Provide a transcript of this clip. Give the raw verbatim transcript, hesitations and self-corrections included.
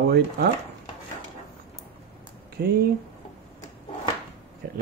Power it up. Okay. Okay.